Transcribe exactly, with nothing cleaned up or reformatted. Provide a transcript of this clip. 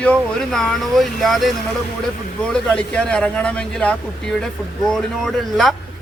ഒരു നാണവോ ഇല്ലാതെ നിങ്ങളുടെ കൂടെ ഫുട്ബോൾ കളിക്കാൻ ഇറങ്ങണമെങ്കിൽ ആ കുട്ടിയുടെ ഫുട്ബോളിനോടുള്ള.